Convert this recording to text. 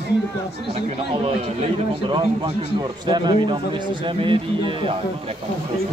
En dan kunnen alle leden van de Rabobank kunnen erop stemmen. Wie dan de meeste stemmen heeft, die krijgt dan de.